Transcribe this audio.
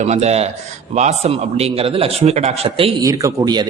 அந்த வாசம் அப்படிங்கிறது லட்சுமி கடாட்சத்தை ஈர்க்கக்கூடியது.